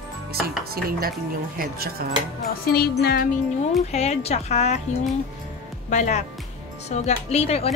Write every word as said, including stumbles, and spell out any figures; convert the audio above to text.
Sinave natin yung head tsaka Oh, sinave namin yung head tsaka yung balat. So, later on,